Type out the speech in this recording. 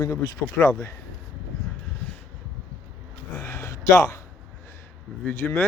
Powinno być po prawej. Ta. Widzimy?